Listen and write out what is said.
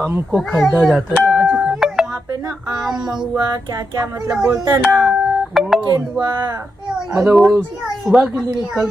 आम को खरीदा जाता है ना आज। वहाँ पे ना आम, महुआ, क्या क्या मतलब बोलता है ना, केंदुआ। मतलब वो सुबह के लिए कल।